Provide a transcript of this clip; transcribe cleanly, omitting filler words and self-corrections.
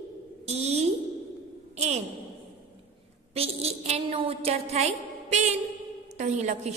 E N. PEN નો ઉચ્ચાર થાય pen, તો અહીં લખીશું.